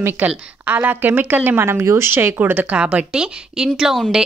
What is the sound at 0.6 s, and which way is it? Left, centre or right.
A woman's voice, right.